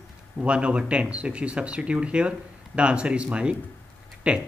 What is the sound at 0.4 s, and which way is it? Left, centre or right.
Speech, centre.